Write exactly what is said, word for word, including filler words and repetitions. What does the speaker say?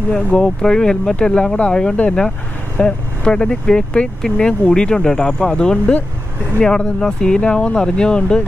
ഗോപ്രോയും ഹെൽമെറ്റും എല്ലാം കൂടെ ആയതുകൊണ്ട് തന്നെ പെടലി ബാക്ക് പെയിൻ പിന്നെയും കൂടിയിട്ടുണ്ട് കേട്ടോ. അപ്പോൾ അതുകൊണ്ട് ഇനി അവിടെ നിന്നാൽ സീനാവുമെന്ന് അറിഞ്ഞതുകൊണ്ട്.